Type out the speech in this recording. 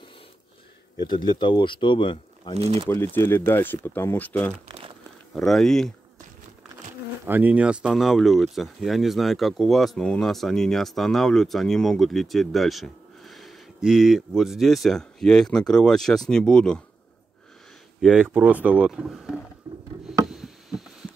Это для того, чтобы они не полетели дальше, потому что рои, они не останавливаются. Я не знаю, как у вас, но у нас они не останавливаются, они могут лететь дальше. И вот здесь я их накрывать сейчас не буду. Я их просто вот.